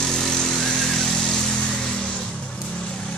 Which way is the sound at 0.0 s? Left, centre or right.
Centre.